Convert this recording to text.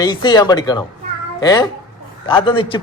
Face ചെയ്യാൻ പഠിക്കണം. അതൊന്നും ഇച്ച്.